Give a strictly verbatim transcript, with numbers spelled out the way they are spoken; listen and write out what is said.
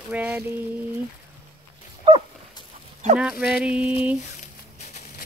Ready. Not ready.